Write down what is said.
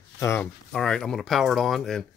All right, I'm going to power it on and